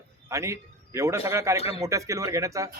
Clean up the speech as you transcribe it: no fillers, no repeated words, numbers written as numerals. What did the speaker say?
आणि एवढा सगळा कार्यक्रम मोठ्या स्केलवर घेण्याचा.